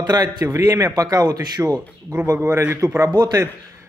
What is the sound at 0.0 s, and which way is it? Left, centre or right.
Speech, right.